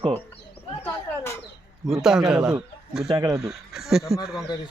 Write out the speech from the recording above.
గుత్తాంకాయలు. వద్దు, గుత్తాంకాయలు వద్దు.